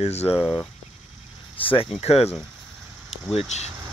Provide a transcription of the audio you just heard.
His second cousin, which